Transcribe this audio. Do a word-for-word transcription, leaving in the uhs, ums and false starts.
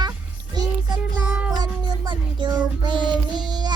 Baby.